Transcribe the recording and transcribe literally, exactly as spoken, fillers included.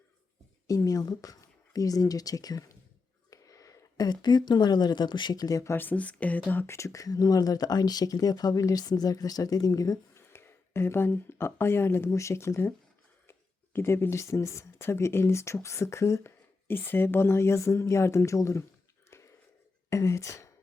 İlmeği alıp bir zincir çekiyorum. Evet, büyük numaraları da bu şekilde yaparsınız. Ee, daha küçük numaraları da aynı şekilde yapabilirsiniz arkadaşlar. Dediğim gibi ben ayarladım, o şekilde gidebilirsiniz. Tabii eliniz çok sıkı ise bana yazın, yardımcı olurum. Evet.